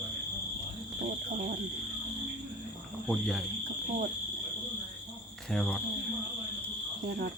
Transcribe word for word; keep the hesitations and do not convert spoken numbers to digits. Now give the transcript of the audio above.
ข้าวโพดอ่อน ข้าวโพดใหญ่ ข้าวโพด แครอท แครอท